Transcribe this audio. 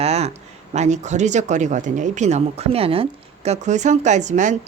많이 거리적거리거든요. 잎이 너무 크면은. 그러니까 그 선까지만.